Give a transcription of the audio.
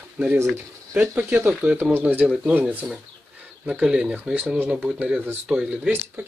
Нарезать 5 пакетов, то это можно сделать ножницами на коленях. Но если нужно будет нарезать 100 или 200 пакетов,